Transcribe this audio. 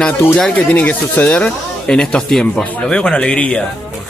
Natural que tiene que suceder en estos tiempos. Lo veo con alegría.